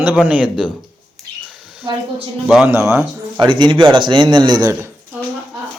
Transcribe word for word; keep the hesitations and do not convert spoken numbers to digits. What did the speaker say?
కింద పడినయద్దు. వాడికి చిన్న బాగుందామా? ఆడికి తినిపి, ఆడు అసలు ఏం తినలేదు ఆడు. అవును, ఆ-